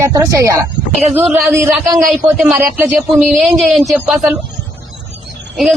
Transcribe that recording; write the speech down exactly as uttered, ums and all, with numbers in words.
చేస్తారో చేయాలి. ఇక చూడు రాదు, ఈ రకంగా అయిపోతే మరి ఎట్లా చెప్పు, మేమేం చేయని చెప్పు అసలు. ఇక.